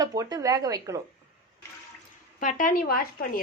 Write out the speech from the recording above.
போட்டு வேக வைக்கணும். பட்டாணி வாஷ் பண்ணி.